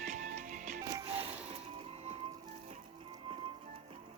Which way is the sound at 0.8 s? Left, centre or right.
Centre.